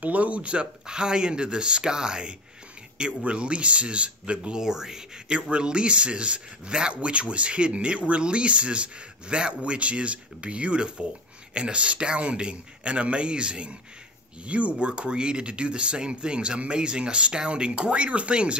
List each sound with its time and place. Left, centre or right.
0.0 s speech: right